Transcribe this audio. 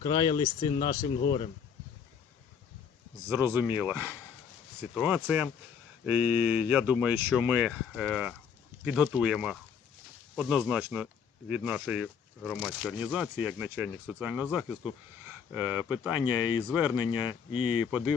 Краялись цим нашим горем. Зрозуміла ситуація. І я думаю, що ми підготуємо однозначно від нашої громадської організації, як начальник соціального захисту, питання і звернення, і подивимося.